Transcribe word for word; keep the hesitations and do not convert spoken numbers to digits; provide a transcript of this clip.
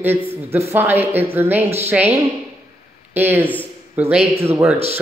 It's defined. It's the name Shem is related to the word.